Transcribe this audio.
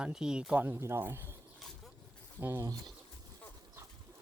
านที่ก่อนพี่น้อง